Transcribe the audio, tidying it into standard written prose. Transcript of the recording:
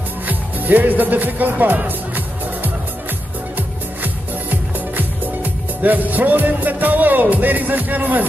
Here is the difficult part. They have thrown in the towel, ladies and gentlemen.